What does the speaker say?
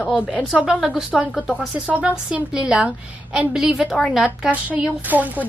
Loob. And sobrang nagustuhan ko to kasi sobrang simple lang. And believe it or not, kasya yung phone ko.